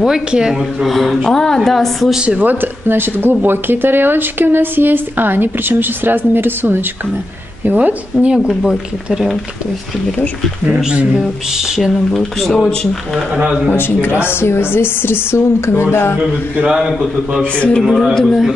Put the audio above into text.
Глубокие. Вот. А, да, слушай, вот, значит, глубокие тарелочки у нас есть. А, они причем еще с разными рисуночками. И вот неглубокие тарелки. То есть ты берешь, покупаешь себе вообще, ну, будет что очень, очень красиво. Здесь с рисунками, да. Любит керамику, тут вообще с верблюдами.